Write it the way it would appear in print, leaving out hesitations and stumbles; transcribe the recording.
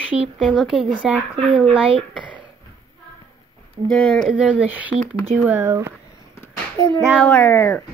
Sheep, they look exactly alike. They're the sheep duo. Now our